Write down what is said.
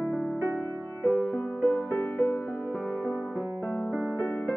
(no speech)